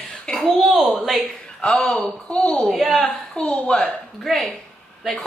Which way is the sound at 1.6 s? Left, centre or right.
Centre.